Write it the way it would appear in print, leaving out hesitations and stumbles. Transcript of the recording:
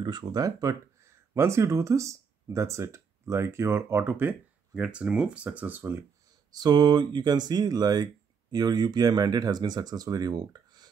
To show that, but once you do this, that's it. Like your autopay gets removed successfully. So you can see like your UPI mandate has been successfully revoked.